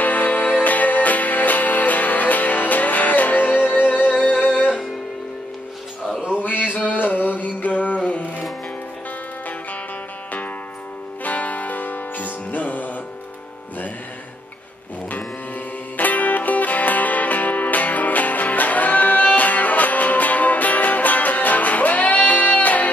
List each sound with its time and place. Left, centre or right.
0.0 s music: left
6.4 s a sound: left
11.2 s music: left
16.0 s music: left